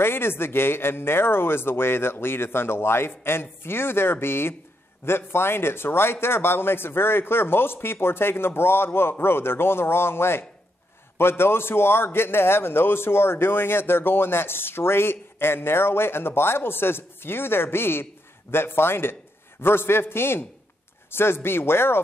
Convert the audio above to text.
Strait is the gate, and narrow is the way that leadeth unto life, and few there be that find it. So right there, the Bible makes it very clear. Most people are taking the broad road. They're going the wrong way. But those who are getting to heaven, those who are doing it, they're going that straight and narrow way. And the Bible says, few there be that find it. Verse 15 says, beware of